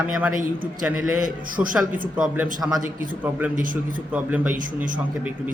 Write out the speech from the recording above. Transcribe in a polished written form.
আমি আমার এই ইউটিউব চ্যানেলে সোশ্যাল কিছু প্রবলেম, সামাজিক কিছু প্রবলেম, দেশীয় কিছু প্রবলেম বা ইস্যু নিয়ে সংক্ষেপে একটু।